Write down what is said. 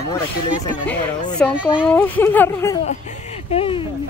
Amor, aquí le dicen amor a uno. Son como una rueda.